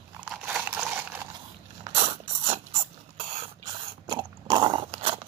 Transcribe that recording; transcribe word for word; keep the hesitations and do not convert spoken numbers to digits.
(no speech)